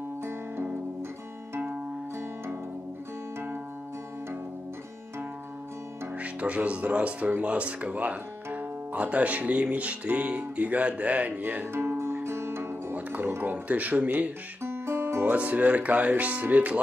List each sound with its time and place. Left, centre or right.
0.2 s music: right
6.1 s speech: right
7.4 s music: right
12.0 s music: right
12.9 s music: right
14.6 s music: right
15.2 s music: right